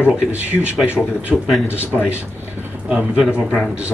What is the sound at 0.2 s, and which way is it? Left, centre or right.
Speech, right.